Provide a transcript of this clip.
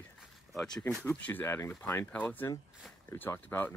Chicken coop, she's adding the pine pellets in that we talked about in